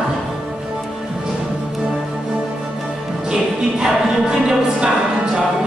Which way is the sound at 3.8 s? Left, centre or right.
Centre.